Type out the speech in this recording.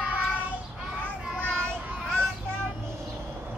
As white as can be.